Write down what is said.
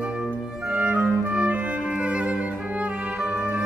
(no speech)